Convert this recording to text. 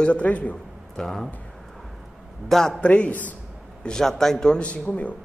A 3 mil. Tá. Da 3 já está em torno de 5 mil.